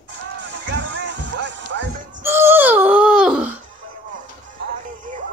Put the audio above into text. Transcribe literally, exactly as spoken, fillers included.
Ugh.